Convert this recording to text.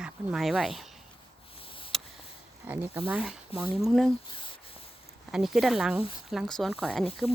เพิ่นหมายไว้ อันนี้ก็มาหมองนี้หมองนึง อันนี้คือด้านหลังหลังสวนข่อย อันนี้คือ